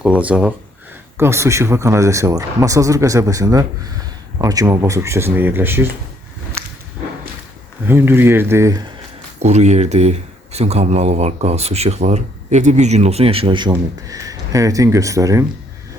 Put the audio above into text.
Olacaq. Qaz, su, işıq və kanalizasiya var. Masazır qəsəbəsində Hakim Abbasov küçəsində yerləşir. Hündür yerdir, quru yerdir. Bütün kommunalı var, qaz, su, işıq var. Evdə bir gün olsun yaşayış olmayıb. Həyətini göstərim.